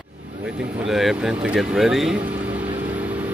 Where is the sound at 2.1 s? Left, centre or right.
Right.